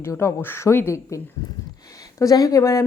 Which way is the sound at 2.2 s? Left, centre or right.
Left.